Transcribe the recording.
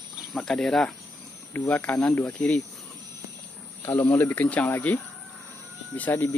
Makadera, dua kanan dua kiri. Kalau mau lebih kencang lagi bisa